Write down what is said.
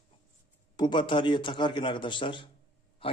Bu bataryayı takarken arkadaşlar.